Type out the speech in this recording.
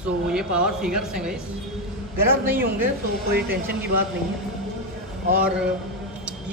तो ये power figures हैं गाइस, गलत नहीं होंगे तो कोई टेंशन की बात नहीं है। और।